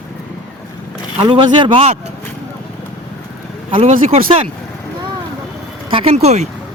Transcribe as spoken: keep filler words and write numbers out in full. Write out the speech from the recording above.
আলু ভাজি আর ভাত। আলু ভাজি করছেন? থাকেন কই?